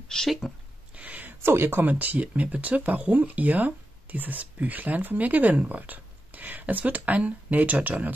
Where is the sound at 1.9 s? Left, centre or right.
Right.